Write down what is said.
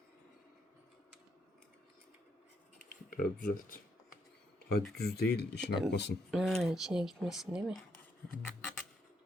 Biraz düzelt. Hadi düz değil, işin akmasın. Ha, içine gitmesin değil mi?